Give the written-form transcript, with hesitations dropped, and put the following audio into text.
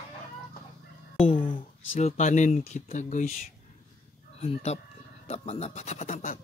Oh, hasil panen kita guys. Mantap, mantap, mantap, mantap, mantap.